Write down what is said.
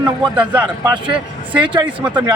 90,546 मतं मिळाली.